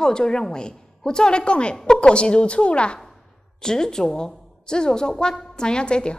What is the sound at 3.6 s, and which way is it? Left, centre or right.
A woman's voice, centre.